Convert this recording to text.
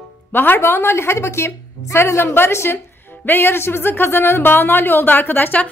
Bahar, Banu Ali, hadi bakayım. Sarılın, barışın. Ve yarışımızın kazananı Banu Ali oldu arkadaşlar.